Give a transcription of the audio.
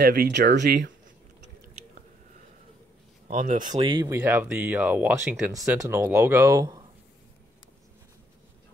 Heavy jersey. On the sleeve, we have the Washington Sentinel logo.